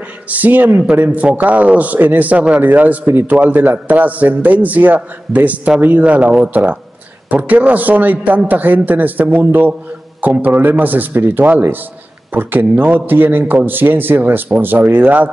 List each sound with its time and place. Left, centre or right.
0.3 s a man's voice: right